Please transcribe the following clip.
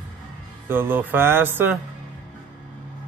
Go a little faster.